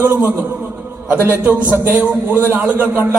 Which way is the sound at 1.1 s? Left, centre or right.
Right.